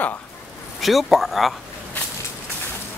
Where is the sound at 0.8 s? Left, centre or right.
Centre.